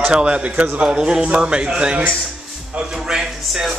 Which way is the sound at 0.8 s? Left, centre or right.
Centre.